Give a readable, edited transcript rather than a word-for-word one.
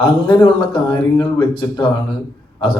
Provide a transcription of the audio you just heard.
അങ്ങനെയുള്ള കാര്യങ്ങൾ വെച്ചിട്ടാണ്.